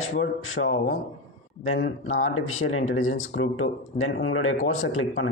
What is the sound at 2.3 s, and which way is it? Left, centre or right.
Speech, left.